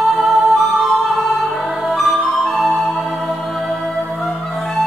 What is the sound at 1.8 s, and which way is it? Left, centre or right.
Music, centre.